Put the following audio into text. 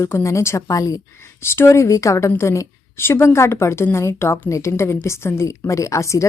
ఊరుకుందనే చెప్పాలి. Story week అవడంతోనే శుభం card పడుతుందని టాక్ నెట్టింట వినిపిస్తుంది. మరి ఆ సీరియల్.